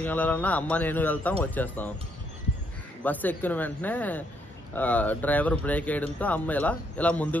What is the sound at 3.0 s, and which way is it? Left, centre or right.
Speech, centre.